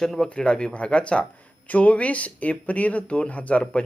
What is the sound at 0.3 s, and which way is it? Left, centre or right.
Speech, centre.